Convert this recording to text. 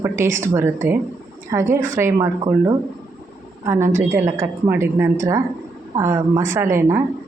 Taste ಬರುತ್ತೆ. ಹಾಗೆ fry ಮಾಡಿಕೊಂಡು ಆನಂತರ ಇದೆಲ್ಲ ಕಟ್ ಮಾಡಿದ ನಂತರ ಆ ಮಸಾಲೆನ.